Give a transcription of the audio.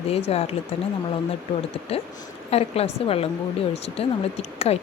അതേ ജാറിൽ തന്നെ നമ്മളൊന്ന് ഇട്ട് കൊടുത്തിട്ട് അര ഗ്ലാസ് വെള്ളം കൂടി ഒഴിച്ചിട്ട് നമ്മൾ തിക്കായിട്ട്.